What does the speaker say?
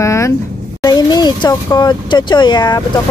Nah, ini Choco Coco ya, Choco.